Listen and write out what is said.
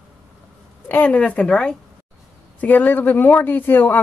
And then that can dry. To get a little bit more detail, I'm